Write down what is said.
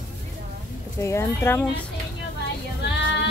Porque ya entramos.